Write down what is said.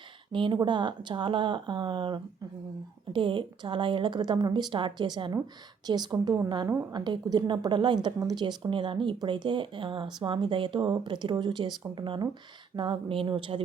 నేను కూడా చాలా అంటే చాలా ఏళ్ల క్రితం నుండి స్టార్ట్ చేశాను, చేసుకుంటూ ఉన్నాను. అంటే కుదిరినప్పుడల్లా ఇంతకుముందు చేసుకునేదాన్ని, ఇప్పుడైతే స్వామి దయతో ప్రతిరోజు చేసుకుంటున్నాను. నేను చదివి.